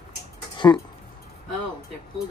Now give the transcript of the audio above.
Oh, they're pulled.